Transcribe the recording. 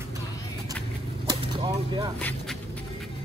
Con kia.